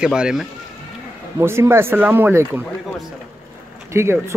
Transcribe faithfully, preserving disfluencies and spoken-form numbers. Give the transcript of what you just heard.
के बारे में। मोहसिन भाई अस्सलाम वालेकुम। ठीक है।